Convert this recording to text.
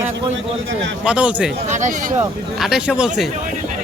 কত বলছে? 2800 বলছে।